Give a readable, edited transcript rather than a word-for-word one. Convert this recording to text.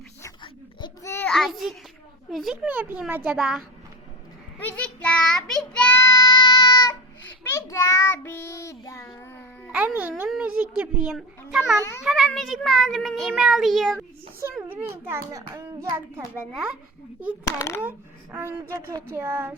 Müzik mi yapayım acaba? Müzikle bir dans. Bir daha bir dans. Eminim müzik yapayım. Tamam, hemen müzik malzemelerimi alayım. Şimdi bir tane oyuncak tabana bir tane oyuncak atıyoruz.